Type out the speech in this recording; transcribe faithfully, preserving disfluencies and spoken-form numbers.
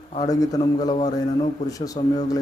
ఆడంగితనం గలవారైనను, పురుష సంయోగులైనను.